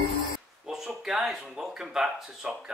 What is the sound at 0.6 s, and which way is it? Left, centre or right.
Speech, centre.